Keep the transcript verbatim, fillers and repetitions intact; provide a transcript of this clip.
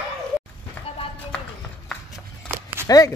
अब आप ये ले लीजिए।